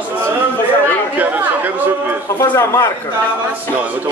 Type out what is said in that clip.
Eu não quero, eu só quero cerveja. Vamos fazer a marca? Não, eu vou tomar.